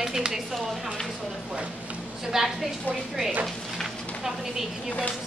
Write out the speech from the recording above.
They think they sold, how much they sold it for. So back to page 43. Company B, can you gross